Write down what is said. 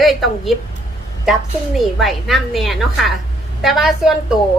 เลยต้องหยิบ จับซุมนี้ไว้นำแน่เนาะค่ะ แต่ว่าส่วนตัว